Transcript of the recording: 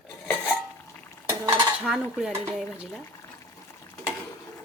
तर छान उकळी आलेली आहे भाजीला.